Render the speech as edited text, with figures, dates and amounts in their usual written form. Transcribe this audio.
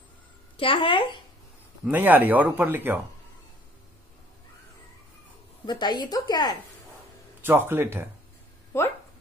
क्या है? नहीं आ रही, और ऊपर लेके आओ। बताइए तो क्या है? चॉकलेट है। What?